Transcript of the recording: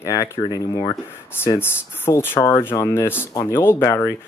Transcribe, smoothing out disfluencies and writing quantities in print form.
accurate anymore, since full charge on this, on the old battery,